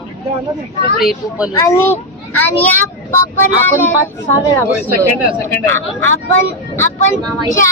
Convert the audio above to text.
Ugale to Palus. आणि आप्पा पण आले. आपण पाच सहा वेळा बसलोय. आपण.